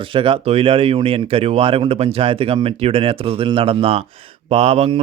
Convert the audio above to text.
കർഷക തൊഴിലാളി യൂണിയൻ കരുവാരകുണ്ട് പഞ്ചായത്ത് കമ്മിറ്റിയുടെ നേതൃത്വത്തിൽ നടന്ന പാവങ്ങൾ.